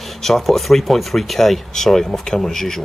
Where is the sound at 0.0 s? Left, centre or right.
Centre.